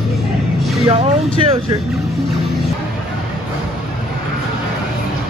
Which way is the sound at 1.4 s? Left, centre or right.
Centre.